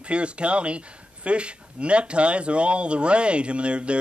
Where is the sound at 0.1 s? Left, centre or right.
Right.